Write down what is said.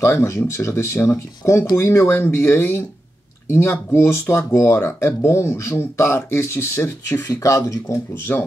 Tá? Imagino que seja desse ano aqui. Concluí meu MBA em agosto agora. É bom juntar este certificado de conclusão?